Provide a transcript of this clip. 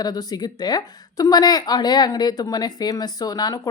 ಥರದ್ದು ಸಿಗುತ್ತೆ. ತುಂಬಾ ಹಳೆಯ ಅಂಗಡಿ, ತುಂಬಾ ಫೇಮಸ್ಸು. ನಾನು ಕೂಡ.